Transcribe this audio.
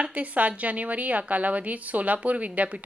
ते 7 जानेवारी या कालावधीत सोलापूर विद्यापीठ.